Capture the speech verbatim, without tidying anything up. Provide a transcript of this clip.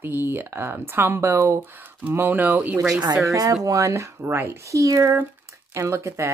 The um, Tombow Mono erasers. I have one right here, and look at that.